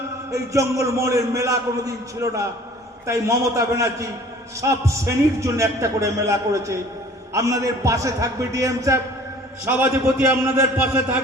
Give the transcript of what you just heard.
এই জঙ্গলমহলের মেলা কোনোদিন ছিল না। তাই মমতা ব্যানার্জি সব শ্রেণীর জন্য একটা করে মেলা করেছে। আপনাদের পাশে থাকবে ডিএম সাহেব, সভাধিপতি আপনাদের পাশে থাকবে।